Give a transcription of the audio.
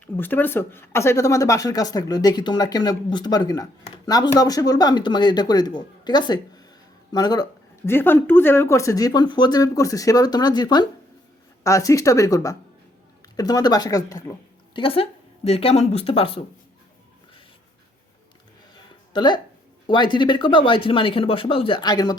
বুঝতে পেরেছো? আচ্ছা, এটা তোমাদের বাসার কাজ থাকলো, দেখি তোমরা কেমনে বুঝতে পারো কিনা। না বুঝলে অবশ্যই বলবো, আমি তোমাকে এটা করে দেবো, ঠিক আছে? মনে করো 0.2 যেভাবে করছে, 0.4 যেভাবে করছে, সেভাবে তোমরা 0.6টা বের করবা। এটা তোমাদের বাসার কাজ থাকলো, ঠিক আছে? যে কেমন বুঝতে পারছো। তাহলে Y3 বের করবা, Y3 মানে এখানে বসাবা, ওই যে আগের মতো।